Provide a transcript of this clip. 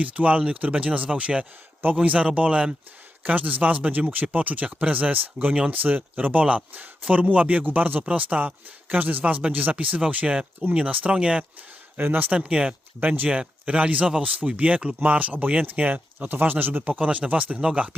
Wirtualny, który będzie nazywał się Pogoń za Robolem. Każdy z Was będzie mógł się poczuć jak prezes goniący Robola. Formuła biegu bardzo prosta. Każdy z Was będzie zapisywał się u mnie na stronie. Następnie będzie realizował swój bieg lub marsz, obojętnie. No to ważne, żeby pokonać na własnych nogach.